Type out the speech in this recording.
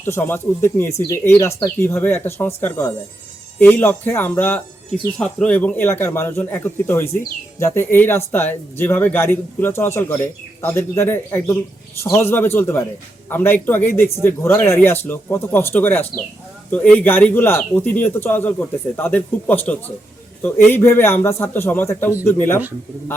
সমাজ উদ্যোগ নিয়েছি যে এই রাস্তা কিভাবে একটা সংস্কার করা যায়। এই লক্ষ্যে আমরা কিছু ছাত্র এবং এলাকার মানুষজন একত্রিত হয়েছি, যাতে এই রাস্তায় যেভাবে গাড়িগুলো চলাচল করে তাদেরকে যাতে একদম সহজভাবে চলতে পারে। আমরা একটু আগেই দেখছি যে ঘোড়ার গাড়ি আসলো, কত কষ্ট করে আসলো। তো এই গাড়িগুলা প্রতিনিয়ত চলাচল করতেছে, তাদের খুব কষ্ট হচ্ছে। তো এই ভেবে আমরা ছাত্র সমাজ একটা উদ্যোগ নিলাম।